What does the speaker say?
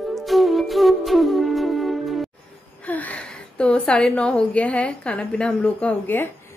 तो 9:30 हो गया है, खाना पीना हम लोग का हो गया है।